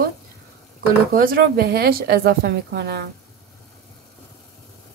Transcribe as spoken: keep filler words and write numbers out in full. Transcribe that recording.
گلوکوز رو بهش اضافه می‌کنم.